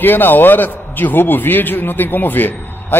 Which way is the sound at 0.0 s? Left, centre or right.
Left.